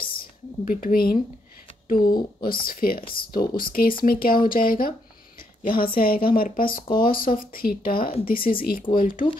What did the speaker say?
Between two spheres. तो उस case में क्या हो जाएगा, यहाँ से आएगा हमारे पास cos of theta, this is equal to.